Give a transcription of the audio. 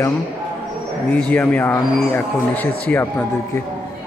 মিউজিয়ামে আমি এখন এসেছি আপনাদেরকে।